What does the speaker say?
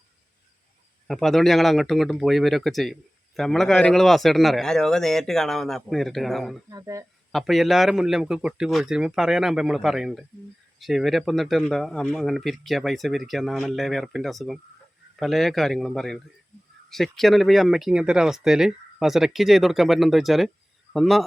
അപ്പോൾ അതുകൊണ്ട് ഞങ്ങൾ അങ്ങോട്ടും ഇങ്ങോട്ടും പോയി വരൊക്കെ ചെയ്യും. നമ്മളെ കാര്യങ്ങൾ വാസേട്ടനറിയാം. ഞാൻ രോഗം നേരിട്ട് കാണാൻ വന്നപ്പോ. നേരിട്ട് കാണാൻ വന്നു. അതെ. അപ്പോൾ എല്ലാവരും മുന്നിൽ നമുക്ക് കൊട്ടി കൊഴിച്ചിരുമ്പോൾ പറയാനാകുമ്പോൾ നമ്മൾ പറയുന്നുണ്ട്. പക്ഷെ ഇവരപ്പം എന്നിട്ട് എന്താ അമ്മ അങ്ങനെ പിരിക്കുക, പൈസ പിരിക്കുക, നാണല്ലേ, വേർപ്പിൻ്റെ അസുഖം, പല കാര്യങ്ങളും പറയുന്നുണ്ട്. പക്ഷെ എനിക്കാണെങ്കിൽ ഇപ്പോൾ ഈ അമ്മയ്ക്ക് ഇങ്ങനത്തെ ഒരു അവസ്ഥയിൽ വാസടയ്ക്ക് ചെയ്ത് കൊടുക്കാൻ പറ്റുന്നത് എന്താ വെച്ചാൽ ഒന്ന്.